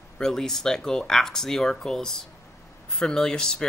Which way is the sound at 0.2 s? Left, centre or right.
Centre.